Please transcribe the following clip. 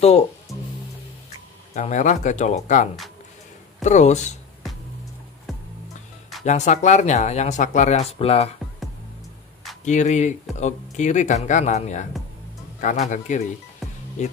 Untuk yang merah ke colokan. Terus yang saklarnya, yang saklar yang sebelah kiri, kiri dan kanan ya, kanan dan kiri.